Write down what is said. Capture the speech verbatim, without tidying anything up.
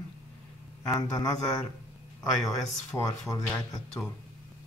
and another i O S four for the iPad two.